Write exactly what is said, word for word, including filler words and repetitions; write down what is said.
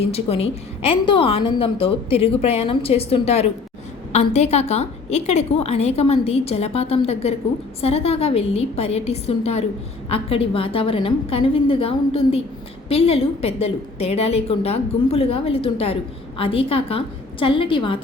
ఎంచుకొని ఎంతో ఆనందంతో తిరుగు ప్రయాణం చేస్తుంటారు. అంతేకాక ఇక్కడకు అనేక మంది జలపాతం దగ్గరకు సరదాగా వెళ్ళి పర్యటిస్తుంటారు. అక్కడి వాతావరణం కనువిందుగా ఉంటుంది. పిల్లలు పెద్దలు తేడా లేకుండా గుంపులుగా వెళుతుంటారు. అదీకాక చల్లటి వాత.